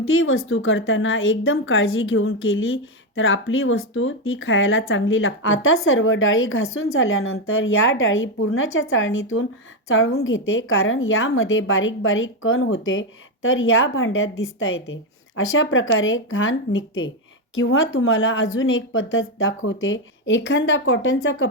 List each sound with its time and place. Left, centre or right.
0.0 s speech: left